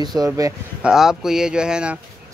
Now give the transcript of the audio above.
100 रुपये। आपको ये जो है ना।